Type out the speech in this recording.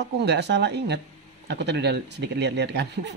Aku nggak salah ingat, aku tadi udah sedikit lihat-lihat kan.